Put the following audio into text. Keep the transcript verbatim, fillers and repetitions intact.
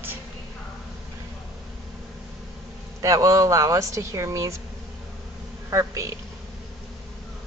That will allow us to hear Mee's heartbeat.